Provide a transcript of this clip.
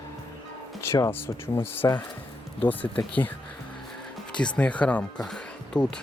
Часу. Чомусь все досить таки в тісних рамках. Тут.